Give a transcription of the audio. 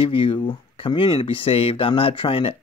Give you communion to be saved. I'm not trying to